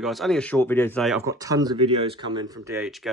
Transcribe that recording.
Guys, only a short video today. I've got tons of videos coming from DHgate.